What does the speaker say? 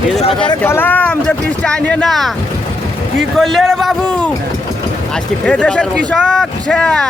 সরকারে কলাম যে পিসটা আনিয়ে না, কি করলে রে বাবু? আজকে এ দেশের কৃষক শেষ।